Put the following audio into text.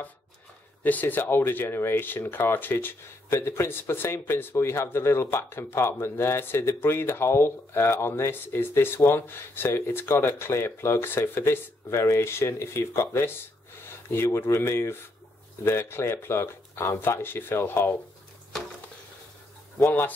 This is an older generation cartridge, but the same principle, you have the little back compartment there. So the breather hole on this is this one, so it's got a clear plug. So for this variation, if you've got this, you would remove the clear plug, and that is your fill hole. One last